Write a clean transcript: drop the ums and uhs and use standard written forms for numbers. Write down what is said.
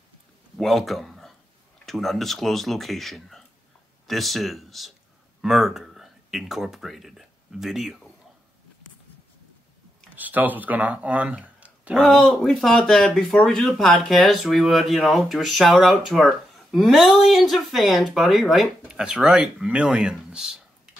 Welcome to an undisclosed location. This is Murder Incorporated Video. So tell us what's going on. Well, we thought that before we do the podcast, we would, you know, do a shout out to our millions of fans, buddy, right? That's right, millions.